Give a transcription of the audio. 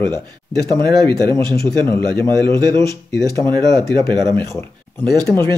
Rueda. De esta manera evitaremos ensuciarnos la yema de los dedos y de esta manera la tira pegará mejor. Cuando ya estemos bien